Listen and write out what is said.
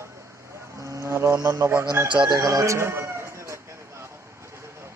আরো অন্যান্য বাগানের চা দেখা যাচ্ছে।